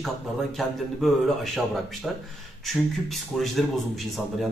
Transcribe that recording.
Katlardan kendilerini böyle aşağı bırakmışlar. Çünkü psikolojileri bozulmuş insanlar. Yani.